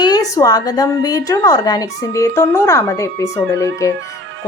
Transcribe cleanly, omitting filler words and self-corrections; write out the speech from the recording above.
സ്വാഗതം ബീട്രൂൺ ഓർഗാനിക്സിന്റെ 90-ാമത് എപ്പിസോഡിലേക്ക്.